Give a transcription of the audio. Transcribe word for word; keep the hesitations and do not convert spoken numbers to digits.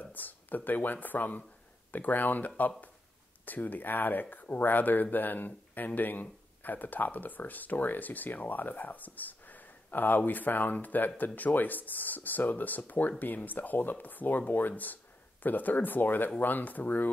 That they went from the ground up to the attic rather than ending at the top of the first story, as you see in a lot of houses. Uh, we found that the joists, so the support beams that hold up the floorboards for the third floor that run through